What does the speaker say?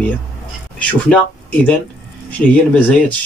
شفنا إذا شنو هي المزايا.